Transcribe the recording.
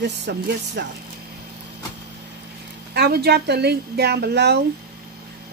This is some good stuff. I will drop the link down below.